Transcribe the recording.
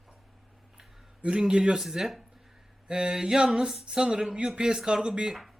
Ürün geliyor size. Yalnız sanırım UPS kargo bir